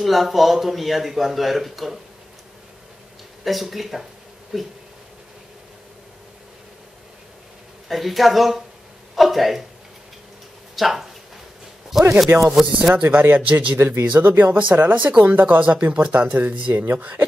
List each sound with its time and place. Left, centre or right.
0.0 s a man's voice: centre
3.4 s a man's voice: centre
7.9 s a man's voice: centre
10.8 s a man's voice: centre
12.3 s speech: right
12.9 s speech: right
13.7 s speech: right